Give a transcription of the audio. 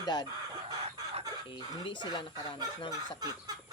Edad, eh, hindi sila nakaranas ng sakit.